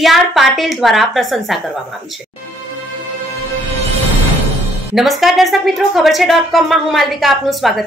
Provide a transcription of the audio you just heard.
R Patil દ્વારા પ્રશંસા કરવામાં આવી છે. નમસ્કાર દર્શક મિત્રો, ખબર છે .comમાં હું માલવિકા આપનું સ્વાગત.